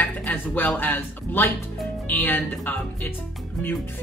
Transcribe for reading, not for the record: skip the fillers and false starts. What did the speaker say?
As well as light and its mute.